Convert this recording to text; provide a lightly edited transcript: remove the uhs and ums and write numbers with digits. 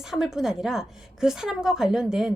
사물뿐 아니라 그 사람과 관련된.